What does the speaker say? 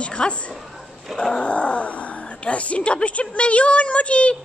Krass. Oh, das sind doch bestimmt Millionen, Mutti.